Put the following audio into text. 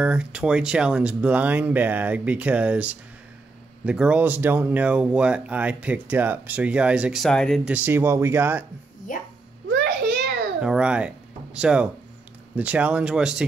Toy Challenge blind bag because the girls don't know what I picked up. So you guys excited to see what we got? Yep. Woohoo! All right. So the challenge was to